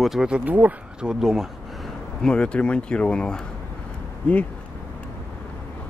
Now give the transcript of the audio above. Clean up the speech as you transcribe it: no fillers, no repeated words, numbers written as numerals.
Вот в этот двор этого дома, вновь отремонтированного. И